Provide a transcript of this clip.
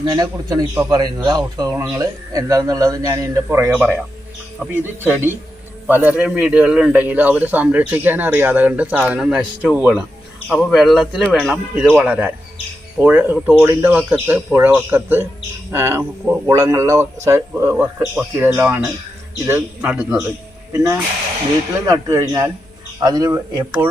ഇതിനെക്കുറിച്ചാണ് ഇപ്പോൾ പറയുന്നത്. ഔഷധ ഗുണങ്ങൾ എന്താണെന്നുള്ളത് ഞാൻ ഇതിന്റെ പുറകെ പറയാം. അപ്പോൾ ഇത് ചെടി പലരുടെയും വീടുകളിലുണ്ടെങ്കിൽ അവർ സംരക്ഷിക്കാൻ അറിയാതെ കണ്ട് സാധനം നശിച്ചു പോവുകയാണ്. അപ്പോൾ വെള്ളത്തിൽ വേണം ഇത് വളരാൻ. പുഴ തോടിന്റെ വക്കത്ത്, പുഴ വക്കത്ത്, കുളങ്ങളുടെ വക്കിലെല്ലാമാണ് ഇത് നടുന്നത്. പിന്നെ വീട്ടിൽ നട്ടു കഴിഞ്ഞാൽ അതിന് എപ്പോഴും.